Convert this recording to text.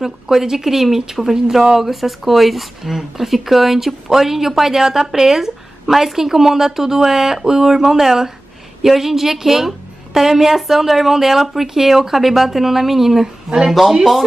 Coisa de crime, tipo, de droga, essas coisas. Traficante. Hoje em dia o pai dela tá preso, mas quem comanda tudo é o irmão dela. E hoje em dia quem tá me ameaçando é o irmão dela porque eu acabei batendo na menina. Vamos dar um pau.